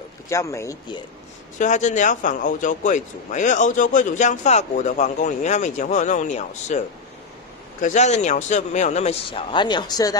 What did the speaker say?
比较美一点。所以他真的要仿欧洲贵族嘛？因为欧洲贵族像法国的皇宫里面，他们以前会有那种鸟舍，可是它的鸟舍没有那么小，它鸟舍大。